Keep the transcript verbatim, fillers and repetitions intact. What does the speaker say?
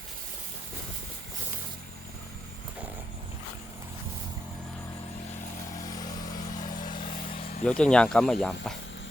เดี๋ยวจะย่างกลับมายามไป